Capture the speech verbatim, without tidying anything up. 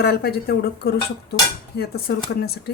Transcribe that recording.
करायला पाहिजे तेवढं करू शकतो. हे आता सर्व करण्यासाठी.